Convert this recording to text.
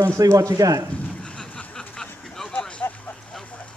And see what you got.